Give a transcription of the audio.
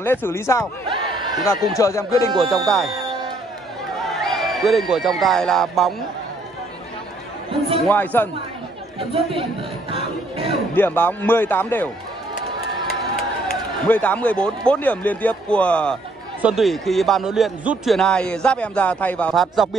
Lết xử lý sao? Chúng ta cùng chờ xem quyết định của trọng tài. Quyết định của trọng tài là bóng ngoài sân. Điểm bóng 18 đều. 18-14, 4 điểm liên tiếp của Xuân Thủy khi ban huấn luyện rút chuyền hai giáp em ra thay vào phạt dọc.